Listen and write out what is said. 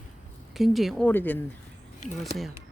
굉장히 오래된, 보세요.